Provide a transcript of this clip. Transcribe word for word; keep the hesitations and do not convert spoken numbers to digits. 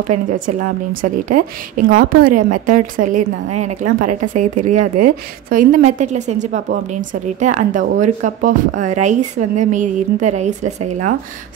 பிணைஞ்சு வச்சிடலாம் அப்படின்னு சொல்லிட்டு எங்கள் அப்பா ஒரு மெத்தட் சொல்லியிருந்தாங்க. எனக்கெலாம் பரோட்டா செய்ய தெரியாது. ஸோ இந்த மெத்தடில் செஞ்சு பார்ப்போம் அப்படின்னு சொல்லிட்டு அந்த ஒரு cup of rice வந்து மீதி இருந்த ரைஸில் செய்யலாம்.